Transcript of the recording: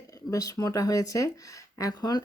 বেশ মোটা হয়েছে। এখন